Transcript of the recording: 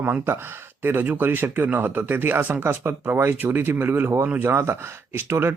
માંગતા તે રજૂ કરી શક્યો ન હતો. તેથી આ શંકાસ્પદ પ્રવાહી ચોરીથી મેળવેલ હોવાનું જણાતા સ્ટોરેટ.